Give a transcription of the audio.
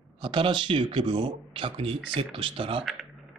新しい受け部を脚にセットしたら、